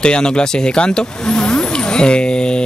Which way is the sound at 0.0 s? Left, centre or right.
Left.